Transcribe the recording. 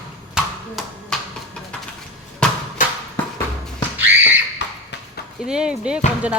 இதே இப்படியே கொஞ்சம்.